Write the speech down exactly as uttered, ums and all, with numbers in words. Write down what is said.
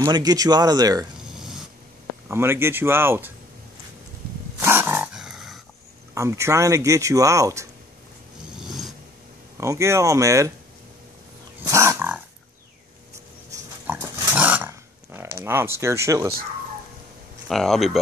I'm gonna get you out of there. I'm gonna get you out. I'm trying to get you out. Don't get all mad. All right, now I'm scared shitless. All right, I'll be back.